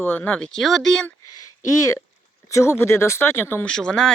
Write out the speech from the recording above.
Навіть і один, і цього буде достатньо, тому що вона.